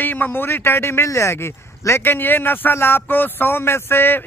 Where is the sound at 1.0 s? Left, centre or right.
Left.